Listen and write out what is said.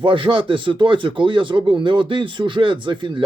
Вважати ситуацію, коли я зробив не один сюжет за Фінляндію.